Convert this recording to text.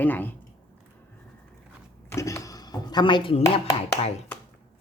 ไหน ทำไมถึงเงียบหายไป